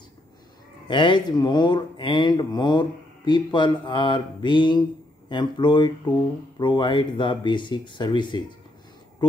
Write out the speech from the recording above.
As more and more people are being employed to provide the basic services. To